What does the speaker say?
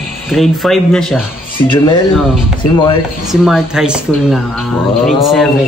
Grade 5 na siya. Si Jamel? Oo. Si Mark? Si Mark high school na, grade 7.